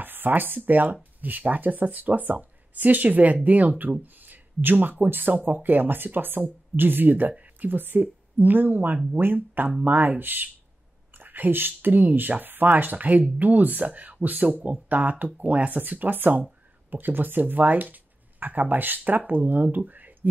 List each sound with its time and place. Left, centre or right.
0.0 s speech: right
4.0 s a sound: right
5.0 s speech: right